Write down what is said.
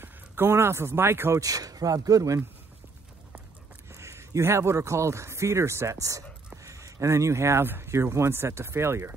Going off of my coach, Rob Goodwin, you have what are called feeder sets, and then you have your one set to failure.